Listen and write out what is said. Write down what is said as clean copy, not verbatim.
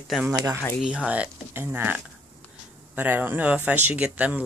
Them like a Hidey Hut and that. But I don't know if I should get them